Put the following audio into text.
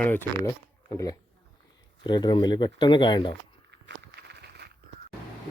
വെച്ചിട്ടുള്ളത്. കണ്ടില്ലേ, ചെറിയ ഡ്രമ്മിൽ പെട്ടെന്ന് കായ ഉണ്ടാവും.